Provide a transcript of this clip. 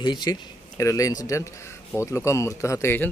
ହେଇଛି railway incident, ବହୁତ ଲୋକ ମୃତାହତ ହେଇଛନ୍ତି।